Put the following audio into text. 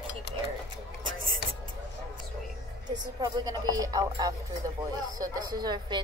Keep air. This is probably gonna be out after The Voice. So this is our fit.